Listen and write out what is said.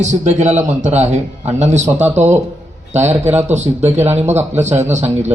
सिद्ध केलेला मंत्र आहे. अण्णांनी स्वतः तो तयार केला, तो सिद्ध केला आणि मग आपल्या सगळ्यांना सांगितलं.